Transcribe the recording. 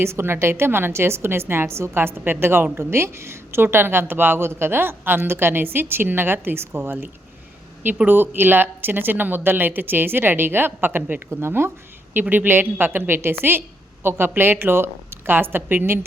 తీసుకున్నట్టయితే మనం చేసుకునే స్నాక్స్ కాస్త పెద్దగా ఉంటుంది, చూడటానికి అంత బాగోదు కదా, అందుకనేసి చిన్నగా తీసుకోవాలి. ఇప్పుడు ఇలా చిన్న చిన్న ముద్దలను అయితే చేసి రెడీగా పక్కన పెట్టుకుందాము. ఇప్పుడు ఈ ప్లేట్ని పక్కన పెట్టేసి ఒక ప్లేట్లో కాస్త పిండిని